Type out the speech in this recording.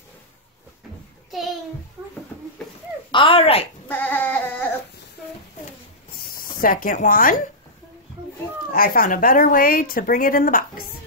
Ding. All right. Second one. I found a better way to bring it in the box.